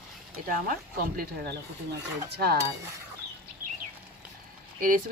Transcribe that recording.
এটা আমার কমপ্লিট হয়ে গেল পুঁটি মাছের ঝাল। এই রেসিপি।